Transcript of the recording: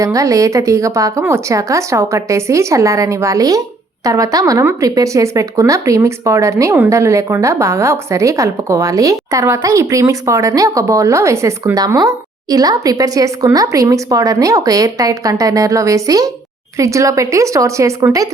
విధంగా లేత తీగ పాకం వచ్చాక స్టవ్ కట్టేసి చల్లారనివ్వాలి. తర్వాత మనం ప్రిపేర్ చేసి పెట్టుకున్న ప్రీమిక్స్ పౌడర్ని ఉండలు లేకుండా బాగా ఒకసారి కలుపుకోవాలి. తర్వాత ఈ ప్రీమిక్స్ పౌడర్ని ఒక బౌల్లో వేసేసుకుందాము. ఇలా ప్రిపేర్ చేసుకున్న ప్రీమిక్స్ పౌడర్ని ఒక ఎయిర్ టైట్ కంటైనర్లో వేసి ఫ్రిడ్జ్లో పెట్టి స్టోర్ చేసుకుంటే.